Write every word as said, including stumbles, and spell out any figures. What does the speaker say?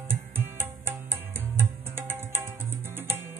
(no speech)